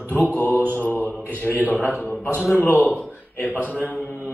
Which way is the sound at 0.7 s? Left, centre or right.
Left.